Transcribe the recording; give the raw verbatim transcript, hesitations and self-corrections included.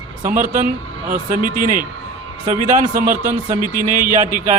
समर्थन अ, समितीने, संविधान समर्थन समितीने या ठिकाणी.